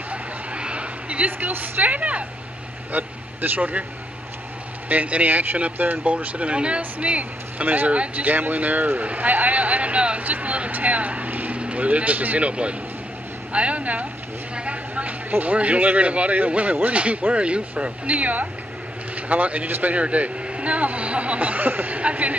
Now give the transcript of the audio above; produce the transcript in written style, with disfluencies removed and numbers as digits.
You just go straight up. This road here? Any action up there in Boulder City? Don't ask me. I mean, is there gambling there? Or? I don't know. It's just a little town. What is the casino place? I don't know. Where are you don't live here in Nevada either? Wait a minute, where are you from? New York. How long? And you just been here a day? No. I've been here.